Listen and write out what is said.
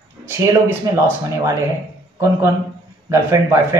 6 लोग इसमें लॉस होने वाले हैं। कौन कौन? Girlfriend, boyfriend.